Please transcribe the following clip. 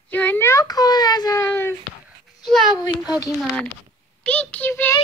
You are now called as a flowering Pokemon. Thank you very